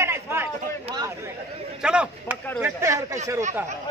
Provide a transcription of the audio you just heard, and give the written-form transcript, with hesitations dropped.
चलो देखते हैं कैसे रोता है।